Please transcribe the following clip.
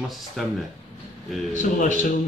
Sistemle Sıvılaştırılmış.